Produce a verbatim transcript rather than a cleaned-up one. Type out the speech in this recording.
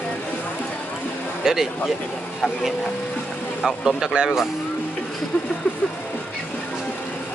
เดี๋ยวดิทำอย่างงี้ เอาดมจักแร้ไปก่อน